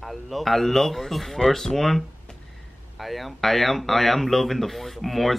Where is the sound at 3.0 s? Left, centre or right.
Centre.